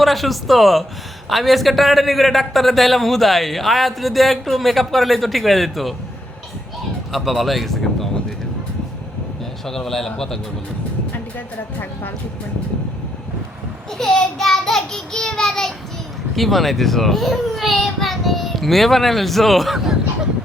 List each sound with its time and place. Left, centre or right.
0.0 s a man's voice: centre
7.1 s speech: centre
9.6 s a man's voice: centre
10.2 s child singing: centre
11.1 s speech: left
14.0 s child singing: centre
16.3 s a man's voice: centre